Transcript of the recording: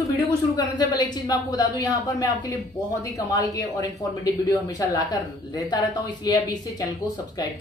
तो वीडियो को शुरू करने से पहले एक चीज मैं आपको बता दूं, यहाँ पर मैं आपके लिए बहुत ही कमाल के और इंफॉर्मेटिव वीडियो हमेशा लाकर लेता रहता हूं, इसलिए अभी इससे चैनल को सब्सक्राइब।